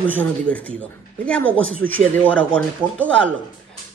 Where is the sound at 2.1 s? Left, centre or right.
Centre.